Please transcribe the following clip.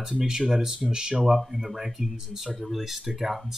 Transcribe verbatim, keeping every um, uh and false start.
to make sure that it's gonna show up in the rankings and start to really stick out and